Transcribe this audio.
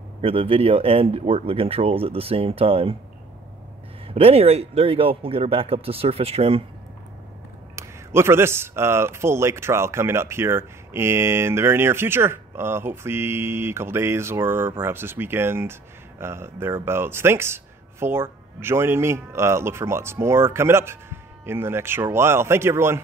Or the video and work the controls at the same time. At any rate, there you go. We'll get her back up to surface trim. Look for this full lake trial coming up here in the very near future. Hopefully a couple days or perhaps this weekend, thereabouts. Thanks for joining me. Look for lots more coming up in the next short while. Thank you, everyone.